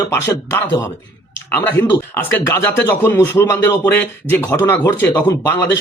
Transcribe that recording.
পাশে দাঁড়াতে হবে। আমরা হিন্দু। আজকে গাজাতে যখন মুসলমানদের ওপরে যে ঘটনা ঘটছে, তখন বাংলাদেশ।